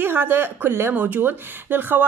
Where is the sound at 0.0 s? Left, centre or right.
Right.